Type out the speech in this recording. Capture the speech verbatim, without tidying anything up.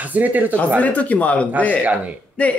外れてる時もある。外れる時もあるんで、確かに。で、